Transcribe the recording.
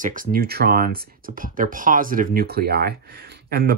6 neutrons. They're positive nuclei. And the